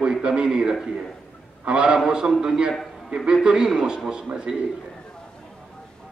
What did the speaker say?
कोई कमी नहीं रखी है। हमारा मौसम दुनिया के बेहतरीन मौसमों में से एक है।